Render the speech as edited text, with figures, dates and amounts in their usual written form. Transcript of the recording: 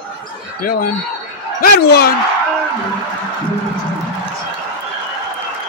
Dylan. And one!